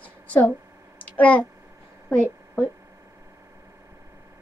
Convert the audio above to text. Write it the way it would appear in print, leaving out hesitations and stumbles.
So, wait.